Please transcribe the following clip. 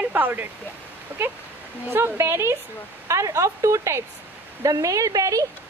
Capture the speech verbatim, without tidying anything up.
Powdered here. Okay. So berries are of two types. The male berry.